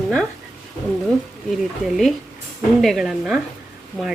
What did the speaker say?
ಒಂದು ಈ ರೀತಿಯಲ್ಲಿ ಉಂಡೆಗಳನ್ನು ಮಾಡಿ.